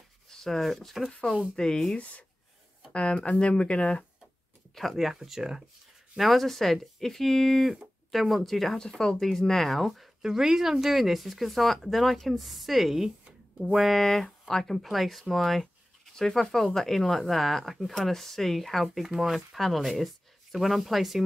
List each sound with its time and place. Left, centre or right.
0.3 s speech: centre
1.5 s speech: centre
2.0 s speech: left
4.7 s speech: centre
6.1 s speech: centre